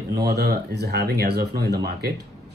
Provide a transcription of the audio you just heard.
No other is having as of now in the market.